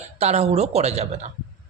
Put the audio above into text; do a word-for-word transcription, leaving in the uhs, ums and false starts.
তাড়াহুড়ো করা যাবে না।